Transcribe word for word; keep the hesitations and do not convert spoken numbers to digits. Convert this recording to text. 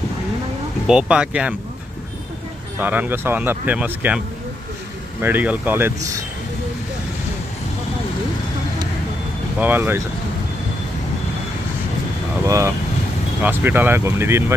बोपा camp, धरानको सबभन्दा famous camp, medical college. बवाल रहेछ। अब हस्पिटलमा घुम्ने दिन पनि।